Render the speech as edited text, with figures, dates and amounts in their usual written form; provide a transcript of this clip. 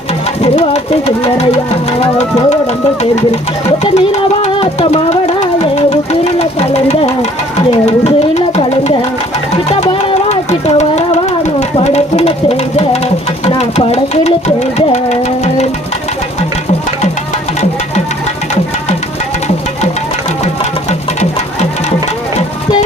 சிறுவாட்டு சில்லறையா உடம்பு சேர்ந்து ஒத்த நீலவா மாவடா என் உசுரில கலந்த, என் உசுரில கலந்த. கிட்ட வரவா கிட்ட வரவா நான் படக்குன்னு தெரிஞ்ச, நான் படக்குன்னு தெரிஞ்ச.